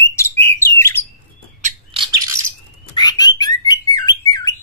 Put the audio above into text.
(no speech)